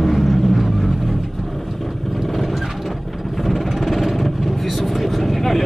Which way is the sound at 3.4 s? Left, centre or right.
Centre.